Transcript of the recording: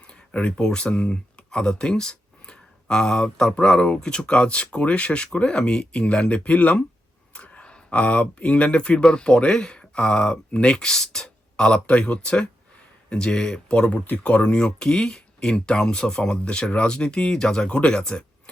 reports and other things. তারপরে আরও কিছু কাজ করে শেষ করে আমি ইংল্যান্ডে ফিরলাম। ইংল্যান্ডে ফিরবার পরে নেক্সট আলাপটাই হচ্ছে যে পরবর্তী করণীয় কি in terms of আমাদের দেশের রাজনীতি, যা যা ঘটে গেছে।